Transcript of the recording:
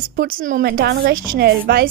Putzen momentan recht schnell, weil